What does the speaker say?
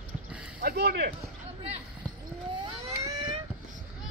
Alboni!